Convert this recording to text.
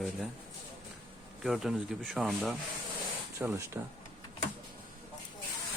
Öyle. Gördüğünüz gibi şu anda çalıştı.